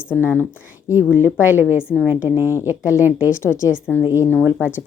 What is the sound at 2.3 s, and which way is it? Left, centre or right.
Speech, right.